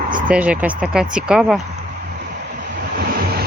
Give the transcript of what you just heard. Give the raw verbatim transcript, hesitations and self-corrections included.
Це теж якась така цікава.